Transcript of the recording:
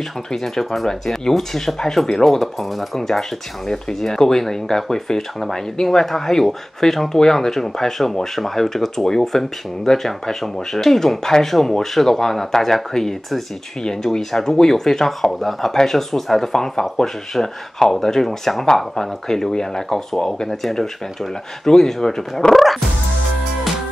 常推荐这款软件，尤其是拍摄 Vlog 的朋友呢，更加是强烈推荐。各位呢应该会非常的满意。另外，它还有非常多样的这种拍摄模式嘛，还有这个左右分屏的这样拍摄模式。这种拍摄模式的话呢，大家可以自己去研究一下。如果有非常好的拍摄素材的方法，或者是好的这种想法的话呢，可以留言来告诉我。OK，那今天这个视频就是了。如果你喜欢这部。